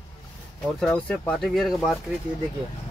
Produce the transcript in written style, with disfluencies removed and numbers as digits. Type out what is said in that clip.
और थोड़ा उससे पार्टी वियर की बात करें तो ये देखिए।